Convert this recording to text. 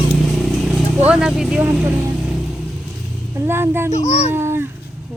Oo, na-videohan ko na yan. Wala, ang dami na.